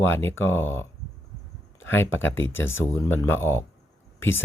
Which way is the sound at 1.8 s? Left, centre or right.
Left.